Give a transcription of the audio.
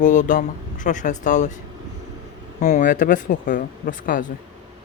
Було вдома. Що ще сталося? О, я тебе слухаю, розказуй.